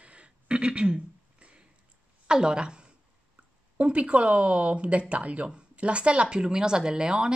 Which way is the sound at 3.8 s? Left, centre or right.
Right.